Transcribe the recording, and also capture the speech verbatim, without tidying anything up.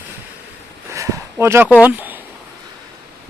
Ocak on.